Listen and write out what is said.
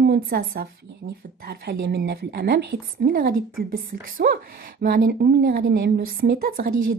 المنتصف، يعني في الظهر بحال اللي عملنا في الامام، حيت ملي غادي تلبس الكسوة ملي غادي نعملوا السميطات غادي يجي.